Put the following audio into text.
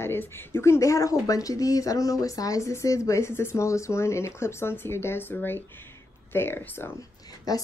That is, you can, they had a whole bunch of these. I don't know what size this is, but this is the smallest one, and it clips onto your desk right there. So that's